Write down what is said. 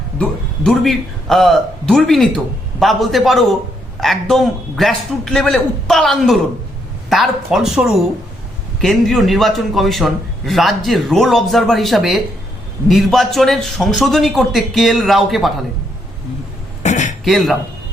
দুর্বিনীত বা বলতে পারো একদম গ্রাসরুট লেভেলে উত্তাল আন্দোলন, তার ফলস্বরূপ কেন্দ্রীয় নির্বাচন কমিশন রাজ্যের রোল অবজারভার হিসাবে নির্বাচনের সংশোধনী করতে কেএল রাওকে পাঠালেন। কেএল রাও।